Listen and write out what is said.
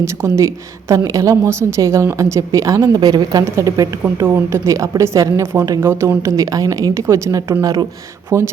ఎంచుకుంది. తను ఎలా మోసం చేయగలను అని చెప్పి ఆనంద భైరవి కంటతడి పెట్టుకుంటూ ఉంటుంది. అప్పుడే శరణ్య ఫోన్ రింగ్ అవుతూ ఉంటుంది. ఆయన ఇంటికి వచ్చినట్టున్నారు. ఫోన్.